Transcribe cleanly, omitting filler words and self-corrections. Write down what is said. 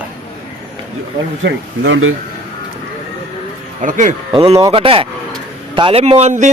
എന്തുണ്ട്? അടക്ക്. ഒന്ന് നോക്കട്ടെ. തലം മോന്തി.